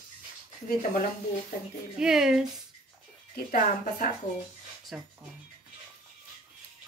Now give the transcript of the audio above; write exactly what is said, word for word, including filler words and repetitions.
Hindi ta malambutan tila. Yes. Kita, ang pasa ko. Soko.